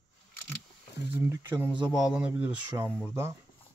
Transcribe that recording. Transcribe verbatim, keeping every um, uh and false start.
Bizim dükkanımıza bağlanabiliriz şu an burada.